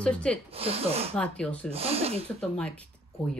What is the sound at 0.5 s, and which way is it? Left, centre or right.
Speech, centre.